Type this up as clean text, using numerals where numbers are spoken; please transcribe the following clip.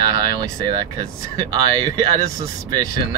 I only say that because I had a suspicion.